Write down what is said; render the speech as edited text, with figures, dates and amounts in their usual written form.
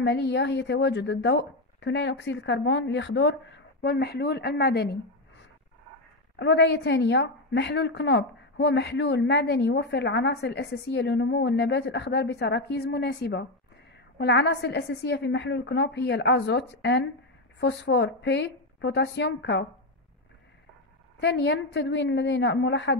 العملية هي تواجد الضوء، ثنائي أكسيد الكربون، اليخضور والمحلول المعدني. الوضعية الثانية، محلول كنوب هو محلول معدني يوفر العناصر الأساسية لنمو النبات الأخضر بتراكيز مناسبة. والعناصر الأساسية في محلول كنوب هي الأزوت N، الفوسفور P، بوتاسيوم K. ثانيا، تدوين لدينا الملاحظة.